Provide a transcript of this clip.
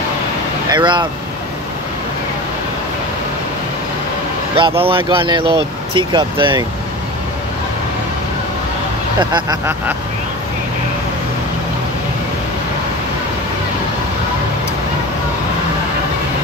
Hey, Rob. Rob, I want to go on that little teacup thing.